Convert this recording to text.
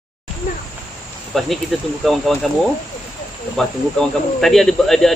Lepas ni kita tunggu kawan-kawan kamu. Lepas tunggu kawan kamu. Tadi ada.